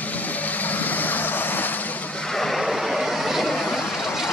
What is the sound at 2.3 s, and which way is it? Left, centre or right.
Vehicle, centre.